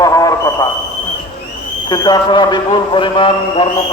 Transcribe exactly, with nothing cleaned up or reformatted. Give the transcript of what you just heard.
হওয়ার কথা, কিন্তু আপনারা বিপুল পরিমাণ ধর্ম।